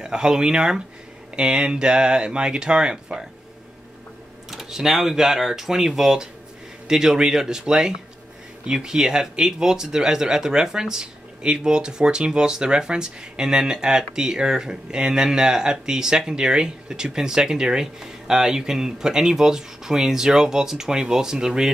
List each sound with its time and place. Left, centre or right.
0.0 s speech: centre
4.5 s speech: centre